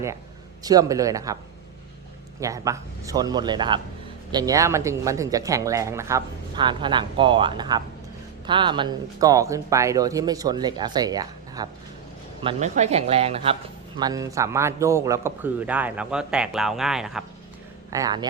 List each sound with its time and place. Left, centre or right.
0.6 s speech: centre
2.4 s speech: centre
17.9 s speech: centre